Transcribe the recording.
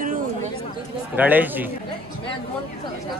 Ganesh ji.